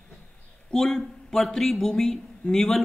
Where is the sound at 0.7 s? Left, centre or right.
Centre.